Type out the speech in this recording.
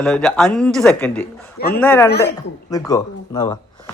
5 second. 1 2 നിക്കോ? എന്നാ വാ.